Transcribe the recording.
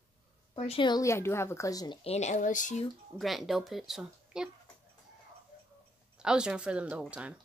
Personally, I do have a cousin in LSU, Grant Delpit, so yeah. I was rooting for them the whole time.